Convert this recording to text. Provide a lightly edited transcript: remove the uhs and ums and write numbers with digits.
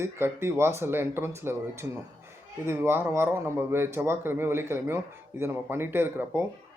கட்டி வாசலில் என்ட்ரன்ஸில் வச்சிடணும். இது வாரம் வாரம் நம்ம செவ்வாய்க்கிழமையோ வெள்ளிக்கிழமையோ இதை நம்ம பண்ணிகிட்டே இருக்கிறப்போ.